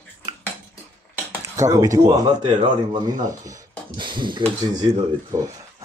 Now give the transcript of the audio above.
Kako biti kuvar? Kuvam, brate, radim laminat. Krečim zidove, to.